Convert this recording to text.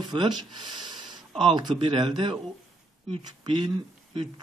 0 6 bir elde 3000.